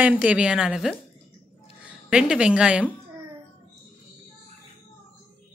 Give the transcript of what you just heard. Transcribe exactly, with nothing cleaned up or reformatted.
தேவையான அளவு, ரெண்டு வெங்காயம்.